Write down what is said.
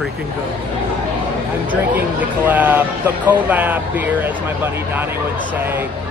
Freaking good. I'm drinking the collab beer, as my buddy Donnie would say.